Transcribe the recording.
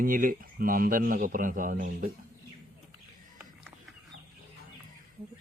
കുഞ്ഞിൽ നന്ദൻ എന്നൊക്കെ പറയുന്ന സാധനമുണ്ട്.